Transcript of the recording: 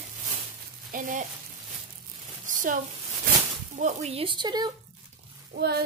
In it. So what we used to do was